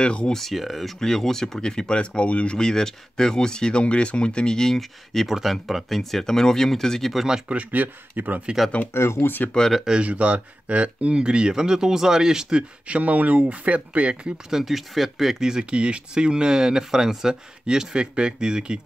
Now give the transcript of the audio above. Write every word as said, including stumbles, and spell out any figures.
Rússia. Eu escolhi a Rússia porque, enfim, parece que lá os líderes da Rússia e da Hungria são muito amiguinhos e, portanto, pronto, tem de ser. Também não havia muitas equipas mais para escolher e, pronto, fica então a Rússia para ajudar a Hungria. Vamos então usar este, chamam-lhe o Fat Pack. Portanto, este Fat Pack diz aqui, este saiu na, na França e este Fat Pack diz aqui.